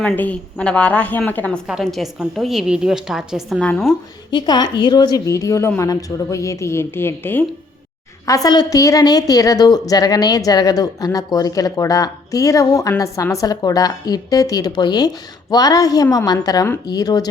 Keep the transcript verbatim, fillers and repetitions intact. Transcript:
అండి, మన వారాహ్యమ్మకి నమస్కారం చేసుకుంటూ ఈ వీడియో స్టార్ట్ చేస్తున్నాను. ఇక ఈరోజు వీడియోలో మనం చూడబోయేది ఏంటి అంటే, అసలు తీరనే తీరదు, జరగనే జరగదు అన్న కోరికలు కూడా తీరవు అన్న సమస్యలు కూడా ఇట్టే తీరిపోయే వారాహ్యమ్మ మంత్రం ఈరోజు.